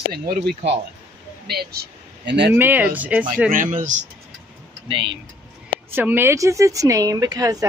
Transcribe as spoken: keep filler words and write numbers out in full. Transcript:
Thing, what do we call it? Midge. And that's because it's Midge is my the grandma's name. So Midge is its name because